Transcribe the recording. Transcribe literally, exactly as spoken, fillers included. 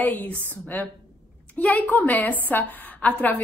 É isso, né? E aí começa a travessia.